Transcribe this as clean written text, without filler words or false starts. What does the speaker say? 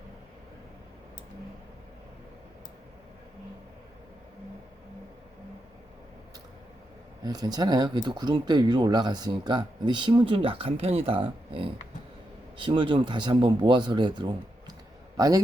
예, 괜찮아요. 그래도 구름대 위로 올라갔으니까. 근데 힘은 좀 약한 편이다. 예. 힘을 좀 다시 한번 모아서라도. 만약에.